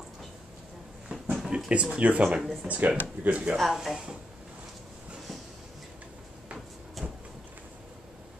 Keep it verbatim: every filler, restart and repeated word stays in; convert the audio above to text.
It's, you're filming. It's good. You're good to go. Oh, okay.